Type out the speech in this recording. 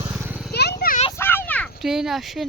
Train আসে।